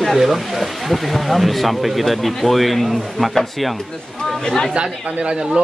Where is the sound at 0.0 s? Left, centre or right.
Centre.